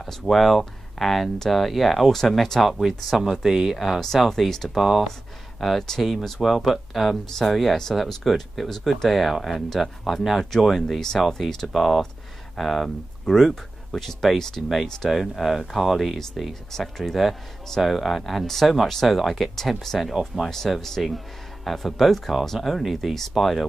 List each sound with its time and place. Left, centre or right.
0.0 s speech: centre
4.7 s speech: centre